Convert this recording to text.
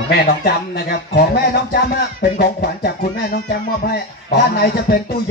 แม่น้องจำนะครับ ของแม่น้องจำฮะเป็นของขวัญจากคุณแม่น้องจำมอบให้ด้านในจะเป็นตู้